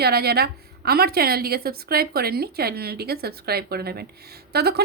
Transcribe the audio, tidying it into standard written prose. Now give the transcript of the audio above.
যারা যারা আমার চ্যানেলটিকে সাবস্ক্রাইব করেননি, চ্যানেলটিকে সাবস্ক্রাইব করে নেবেন। ততক্ষণ।